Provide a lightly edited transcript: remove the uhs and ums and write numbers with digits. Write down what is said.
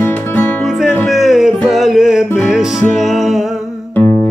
που δεν με βάλε μέσα.